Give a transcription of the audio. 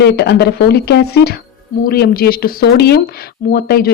ಅಂದರೆ folic acid, 3 mg sodium, 35.